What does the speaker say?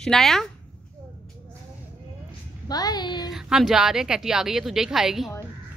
Shanaya bye, हम जा रहे हैं, कैटी आ गई है, तुझे ही खाएगी।